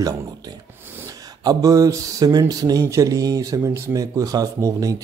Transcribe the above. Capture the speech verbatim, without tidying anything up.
Down होते हैं। अब सीमेंट्स नहीं चली, सीमेंट्स में कोई ख़ास मूव नहीं थी।